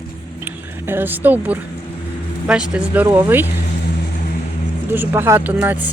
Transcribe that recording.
Стовбур, бачите, здоровий. Дуже багато.